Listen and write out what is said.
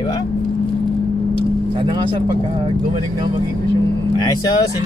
Di ba? Sana nga sir, pagka gumaling na mag-English yung Ay, so,